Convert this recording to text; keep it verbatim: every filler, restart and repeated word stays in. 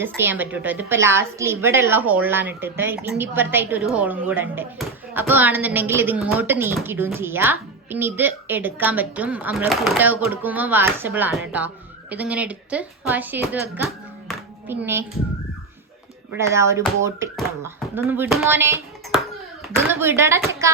ചെയ്യാൻ പറ്റും കേട്ടോ. ഇതിപ്പോൾ ലാസ്റ്റിൽ ഇവിടെ ഉള്ള ഹോളിലാണ് ഇട്ടിട്ട്, ഇതിന്റെ ഇപ്പുറത്തായിട്ട് ഒരു ഹോളും കൂടെ ഉണ്ട്. അപ്പോൾ വേണമെന്നുണ്ടെങ്കിൽ ഇത് ഇങ്ങോട്ട് നീക്കിയിടുകയും ചെയ്യാം. പിന്നെ ഇത് എടുക്കാൻ പറ്റും. നമ്മൾ ഫുഡൊക്കെ കൊടുക്കുമ്പോൾ വാഷബിൾ ആണ് കേട്ടോ. ഇതിങ്ങനെ എടുത്ത് വാഷ് ചെയ്ത് വെക്കാം. പിന്നെ ഇവിടെ ഇതാ ഒരു ബോട്ടിൽ. കൊള്ളാം. ഇതൊന്ന് വിടുമോനെ, ഇതൊന്ന് വിടട ചെക്ക.